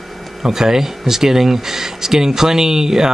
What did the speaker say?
Okay, it's getting plenty.